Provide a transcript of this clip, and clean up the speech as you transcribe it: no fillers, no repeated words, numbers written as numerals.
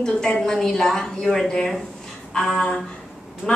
To TED Manila, you were there.